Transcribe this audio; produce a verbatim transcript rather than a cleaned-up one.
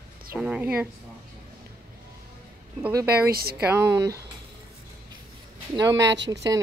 This one right here. Blueberry scone. No matching sandwich.